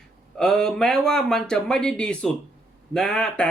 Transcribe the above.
แม้ว่ามันจะไม่ได้ดีสุดนะฮะแต่